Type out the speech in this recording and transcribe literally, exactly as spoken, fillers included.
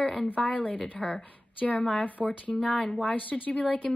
And violated her. Jeremiah fourteen nine. Why should you be like a